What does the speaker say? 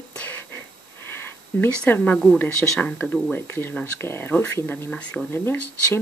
Mr. Magoo nel 62, Christmas Carol, film d'animazione, nel